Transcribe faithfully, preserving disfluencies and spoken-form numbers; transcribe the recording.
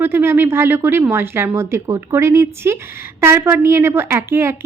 প্রথমে আমি ভালো করে মশলার মধ্যে কোট করে নিচ্ছি। তারপর নিয়ে নেব একে একে।